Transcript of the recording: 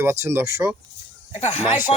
পাচ্ছেন দর্শক। একটা হাই।